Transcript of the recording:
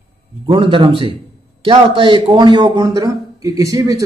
गुणधर्म से। क्या होता है ये कोण योग गुणधर्म? कि किसी भी